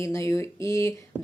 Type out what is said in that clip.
І.